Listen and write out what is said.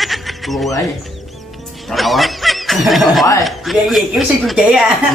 Bù là gì? Đầu á. Hỏi. Gì kiểu siêu chị à.